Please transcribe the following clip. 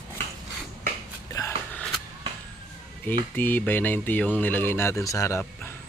80 by 90 yung nilagay natin sa harap.